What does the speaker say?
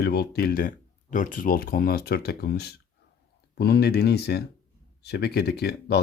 Volt değil de 400 volt kondansatör takılmış. Bunun nedeni ise şebekedeki